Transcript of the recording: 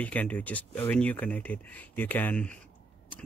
You can do just when you connect it, you can